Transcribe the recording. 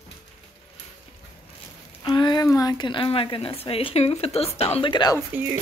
Oh my goodness, wait, let me put this down. Look at our view.